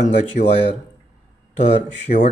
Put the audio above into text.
रंगाची वायर, तर शेवट.